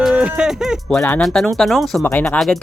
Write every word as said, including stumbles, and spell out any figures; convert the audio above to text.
Wala nang tanong-tanong, sumakay na kagad.